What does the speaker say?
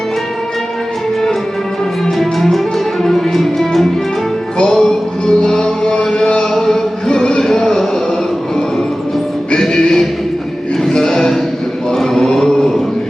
Koklamaya kıyamam benim güzel Manolya.